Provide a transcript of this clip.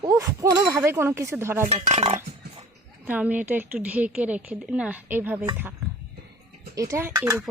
উফ, কোনোভাবে কোনো কিছু ধরা যাচ্ছে না। তা আমি এটা একটু ঢেকে রেখে দিই, না এইভাবেই থাক, এটা এর উপর।